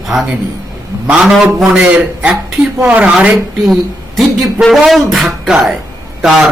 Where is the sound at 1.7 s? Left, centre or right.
Centre.